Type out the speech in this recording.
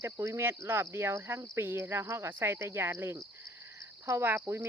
แต่ปุ๋ยเม็ดรอบเดียวทั้งปีแล้วเราก็ใส่แต่ยาเร่ง เพราะว่าปุ๋ยเม็ด